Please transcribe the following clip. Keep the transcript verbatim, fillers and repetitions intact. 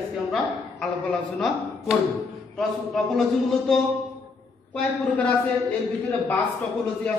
আজকে আমরা আলাপ আলোচনা করব। টপোলজি মূলত কয়েক প্রকার আছে, এর ভিতরে বাস টপোলজি।